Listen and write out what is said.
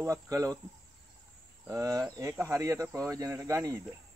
කළොත් ඒක හරියට ප්‍රයෝජනට ගනීද?